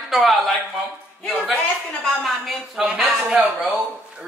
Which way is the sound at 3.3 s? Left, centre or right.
Centre.